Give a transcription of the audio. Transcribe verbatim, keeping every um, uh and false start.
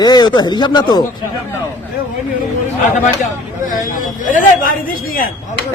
এ ও তো হেলিসাপ না তো। বাড়ি দিস.